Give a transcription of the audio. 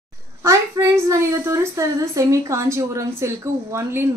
Hi friends, ನಾನೀಗ ತೋರಿಸ್ತಾ ಇರೋದು semi Kanjeevaram silk, only.